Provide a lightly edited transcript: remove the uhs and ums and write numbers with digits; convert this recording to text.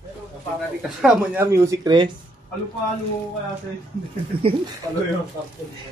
Kasama niya, music rest. Palo-palo mo kaya sa'yo. Palo yung karton.